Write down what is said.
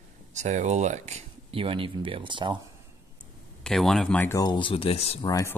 So it will look, you won't even be able to tell. Okay, one of my goals with this rifle